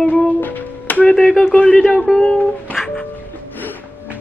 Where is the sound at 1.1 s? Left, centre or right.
Left.